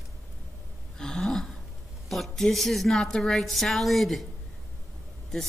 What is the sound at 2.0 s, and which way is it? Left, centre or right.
A woman's voice, centre.